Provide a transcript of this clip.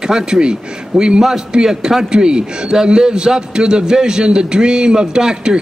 Country. We must be a country that lives up to the vision, the dream of Dr.